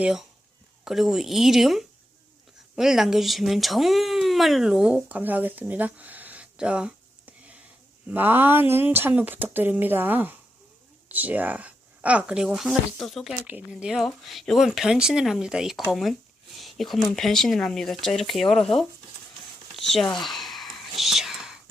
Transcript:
그리고 이름을 남겨주시면 정말로 감사하겠습니다. 자, 많은 참여 부탁드립니다. 자, 그리고 한 가지 또 소개할 게 있는데요. 이건 변신을 합니다. 이 검은 변신을 합니다. 자, 이렇게 열어서, 자.